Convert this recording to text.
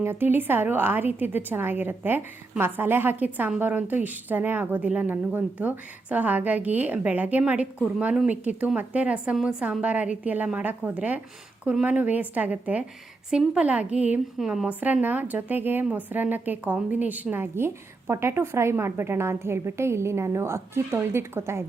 ತಿಳಿಸಾರು ಆ ರೀತಿದ್ದು ಚೆನ್ನಾಗಿರುತ್ತೆ. ಮಸಾಲೆ ಹಾಕಿದ ಸಾಂಬಾರು ಅಂತೂ ಇಷ್ಟನೇ ಆಗೋದಿಲ್ಲ ನನಗಂತೂ. ಸೊ ಹಾಗಾಗಿ ಬೆಳಗ್ಗೆ ಮಾಡಿದ ಕುರ್ಮಾನೂ ಮಿಕ್ಕಿತ್ತು, ಮತ್ತು ರಸಮ್ಮು ಸಾಂಬಾರು ಆ ರೀತಿ ಎಲ್ಲ ಮಾಡೋಕ್ಕೆ ಹೋದರೆ ಕುರ್ಮಾನು ವೇಸ್ಟ್ ಆಗುತ್ತೆ. ಸಿಂಪಲಾಗಿ ಮೊಸರನ್ನ ಜೊತೆಗೆ ಮೊಸರನ್ನಕ್ಕೆ ಕಾಂಬಿನೇಷನ್ ಆಗಿ ಪೊಟ್ಯಾಟೊ ಫ್ರೈ ಮಾಡಿಬಿಡೋಣ ಅಂತ ಹೇಳಿಬಿಟ್ಟು ಇಲ್ಲಿ ನಾನು ಅಕ್ಕಿ ತೊಳೆದಿಟ್ಕೋತಾ ಇದ್ದೀನಿ.